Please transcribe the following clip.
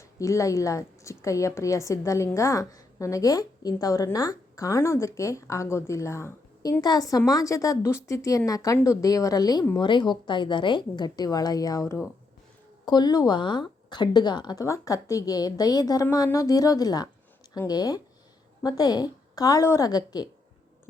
ಇಲ್ಲ ಇಲ್ಲ ಚಿಕ್ಕಯ್ಯ ಪ್ರಿಯ ಸಿದ್ಧಲಿಂಗ, ನನಗೆ ಇಂಥವ್ರನ್ನ ಕಾಣೋದಕ್ಕೆ ಆಗೋದಿಲ್ಲ. ಇಂಥ ಸಮಾಜದ ದುಸ್ಥಿತಿಯನ್ನು ಕಂಡು ದೇವರಲ್ಲಿ ಮೊರೆ ಹೋಗ್ತಾ ಇದ್ದಾರೆ ಗಟ್ಟಿವಾಳಯ್ಯ ಅವರು. ಕೊಲ್ಲುವ ಖಡ್ಗ ಅಥವಾ ಕತ್ತಿಗೆ ದಯೆ ಧರ್ಮ ಅನ್ನೋದು ಇರೋದಿಲ್ಲ. ಹಾಗೆ ಮತ್ತು ಕಾಳೋರಗಕ್ಕೆ.